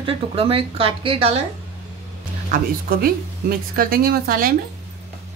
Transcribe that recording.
टुकड़ों में काट के डाला है। अब इसको भी मिक्स कर देंगे मसाले में।